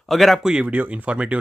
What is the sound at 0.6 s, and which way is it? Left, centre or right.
Speech, right.